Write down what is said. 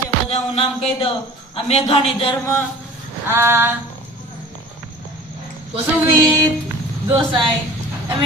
બધા હું નામ કહી દઉં. આ મેઘાણી ધર્મ, આ સુમિત ગોસાઈ. અમે.